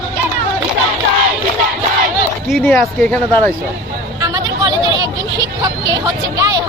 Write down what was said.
কি নিয়ে আজকে এখানে দাঁড়াইছো? আমাদের কলেজের একজন শিক্ষককে হচ্ছে গায়ে।